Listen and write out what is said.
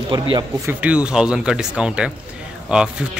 ऊपर भी आपको 52,000 का डिस्काउंट है।